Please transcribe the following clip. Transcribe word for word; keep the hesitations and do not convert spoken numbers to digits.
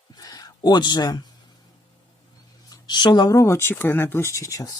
Отже, що Лаврова очікує в найближчий час?